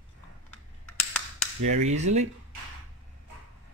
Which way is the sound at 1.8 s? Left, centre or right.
Centre.